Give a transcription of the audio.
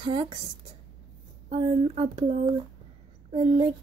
Text and upload and make.